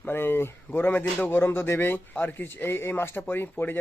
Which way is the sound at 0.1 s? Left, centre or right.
Left.